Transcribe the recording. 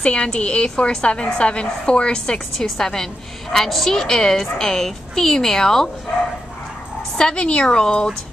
Sandy, 84774627, and she is a female 7-year-old.